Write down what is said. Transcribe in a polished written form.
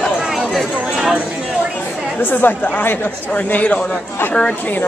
This is like the eye of a tornado or a hurricane.